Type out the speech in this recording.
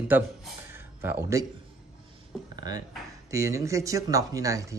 Tâm và ổn định. Đấy. Thì những cái chiếc nọc như này thì.